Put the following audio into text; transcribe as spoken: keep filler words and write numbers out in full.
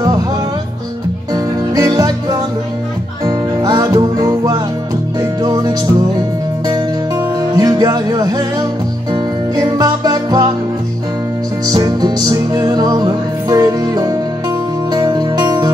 Your hearts be like thunder. I don't know why they don't explode. You got your hands in my back pockets, sitting singing on the radio.